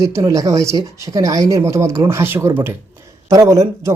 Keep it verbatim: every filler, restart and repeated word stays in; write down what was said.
লেখা হয়েছে, সেখানে আইনের মতামত গ্রহণ হাস্যকর বটে। তারা বলেন।